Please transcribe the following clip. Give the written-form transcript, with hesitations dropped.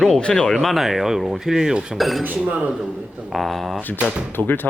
이런 옵션이 얼마나 해요? 이런 휠 옵션 같은 거. 60만 원 정도 했던 거. 아, 진짜 독일차.